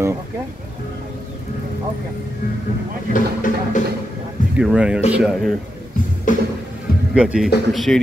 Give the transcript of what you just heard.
Okay. Get around the other side here. Got the Mercedes.